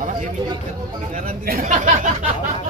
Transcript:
Dia kedengaran tu.